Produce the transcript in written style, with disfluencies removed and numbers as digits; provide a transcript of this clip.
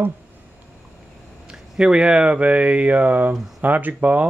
Here we have a object ball.